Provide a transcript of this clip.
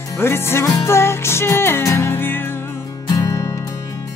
But it's a reflection of you.